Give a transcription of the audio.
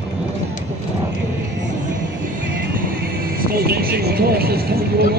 Skull Dancing Taurus is coming your way.